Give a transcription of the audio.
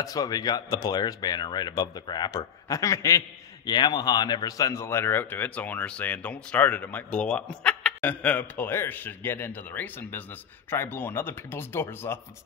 That's why we got the Polaris banner right above the crapper. I mean, Yamaha never sends a letter out to its owner saying, don't start it, it might blow up. Polaris should get into the racing business, try blowing other people's doors off.